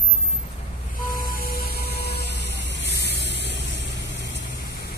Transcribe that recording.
(no speech)